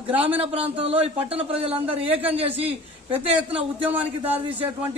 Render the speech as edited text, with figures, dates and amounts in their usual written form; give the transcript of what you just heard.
గ్రామీణ ప్రాంతంలో ఈ పట్టణ ప్రజలందరూ ఏకం చేసి పెద్ద ఎత్తున ఉద్యమానికి దారితీసేటువంటి.